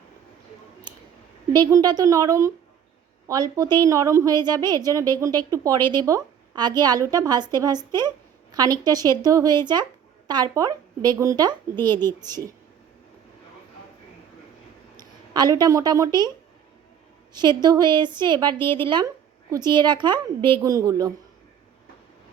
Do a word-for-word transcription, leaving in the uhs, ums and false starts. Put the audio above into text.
বেগুনটা তো নরম, অল্পতেই নরম হয়ে যাবে, এর জন্য বেগুনটা একটু পরে দেব। আগে আলুটা ভাজতে ভাজতে খানিকটা সেদ্ধ হয়ে যাক, তারপর বেগুনটা দিয়ে দিচ্ছি। আলুটা মোটামুটি সেদ্ধ হয়ে এসছে, এবার দিয়ে দিলাম কুচিয়ে রাখা বেগুনগুলো।